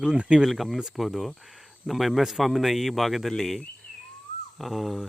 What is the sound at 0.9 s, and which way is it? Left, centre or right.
Speech, centre.